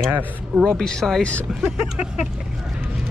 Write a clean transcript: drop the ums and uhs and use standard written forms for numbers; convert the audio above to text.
Have Robbie size.